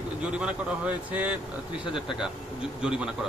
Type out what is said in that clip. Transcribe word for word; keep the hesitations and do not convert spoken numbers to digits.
জরিমানা করা হয়েছে ত্রিশ হাজার টাকা জরিমানা করা।